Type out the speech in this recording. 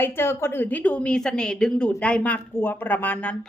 เจอคนอื่นที่ดูมีเสน่ห์ดึงดูดได้มากกว่าประมาณนั้น